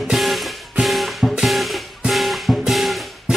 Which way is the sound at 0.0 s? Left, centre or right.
Centre.